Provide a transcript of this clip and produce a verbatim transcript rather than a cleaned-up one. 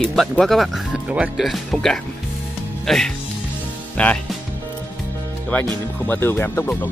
Bận quá các bạn, các bác thông cảm. Đây. Này, các bác nhìn thấy không ba tư của em tốc độ.